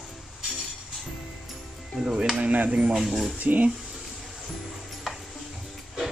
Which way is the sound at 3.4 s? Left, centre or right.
Right.